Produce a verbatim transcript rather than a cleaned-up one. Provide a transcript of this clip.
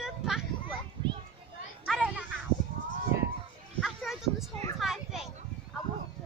A backflip. I don't know how. After I'd done this whole entire thing, I wasn't.